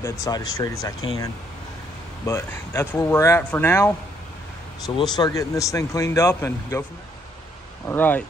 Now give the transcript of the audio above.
Bedside as straight as I can. But that's where we're at for now. So we'll start getting this thing cleaned up and go from there. All right,